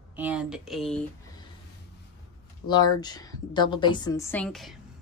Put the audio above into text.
And a large double basin sink.